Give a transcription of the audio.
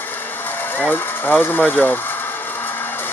How's my job?